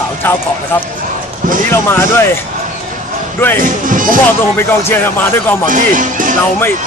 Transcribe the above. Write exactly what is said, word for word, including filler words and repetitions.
าวชาวเกาะนะครับ วันนี้เรามาด้วย ด้วยผมบอกตัวผมเป็นกองเชียร์นะมาด้วยความหวังที่เราไม่